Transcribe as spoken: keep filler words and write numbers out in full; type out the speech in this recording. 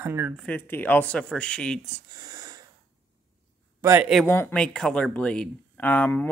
hundred fifty also for sheets, but it won't make color bleed. Um,